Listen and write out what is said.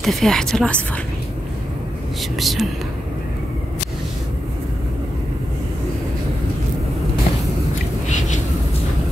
فيها حتى الأصفر شمشن.